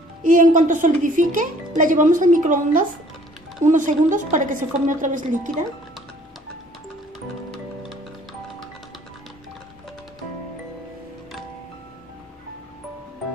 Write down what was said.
Y en cuanto solidifique, la llevamos al microondas unos segundos para que se forme otra vez líquida.